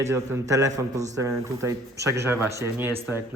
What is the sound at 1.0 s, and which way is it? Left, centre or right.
Speech, centre.